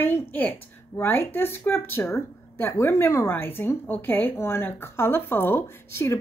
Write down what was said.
It. Write the scripture that we're memorizing, okay, on a colorful sheet of